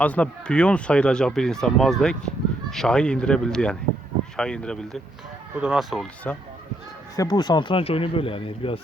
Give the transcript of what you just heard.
Aslında piyon sayılacak bir insan Mazdek şahı indirebildi yani. Şahı indirebildi. Bu da nasıl olduysa. İşte bu satranç oyunu böyle yani biraz.